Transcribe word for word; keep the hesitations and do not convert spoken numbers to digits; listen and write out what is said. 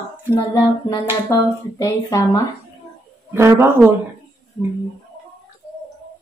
Nala nanarbaho sa tay sama. Trabaho. Mm.